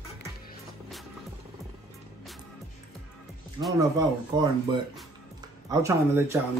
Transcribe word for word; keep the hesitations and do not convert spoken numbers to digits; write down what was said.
I don't know if I was recording, but I was trying to let y'all